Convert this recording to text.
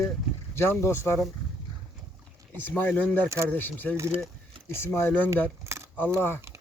Can dostlarım, İsmail Önder kardeşim, sevgili İsmail Önder. Allah